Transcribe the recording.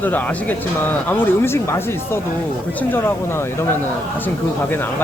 아시겠지만 아무리 음식 맛이 있어도 불친절하거나 이러면은 다신 그 가게는 안.